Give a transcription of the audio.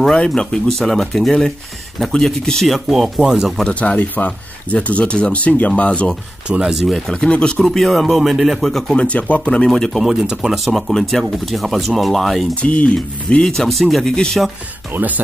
Na kuigusa alama kengele na kujihakikishia kuwa wa kwanza kupata taarifa zetu zote za msingi ambazo tunaziweka. Lakini nikushukuru pia wewe ambao umeendelea kuweka comment ya kwako, na mimi moja kwa moja nitakuwa nasoma comment yako kupitia hapa Zuma Online TV. Cha msingi hakikisha una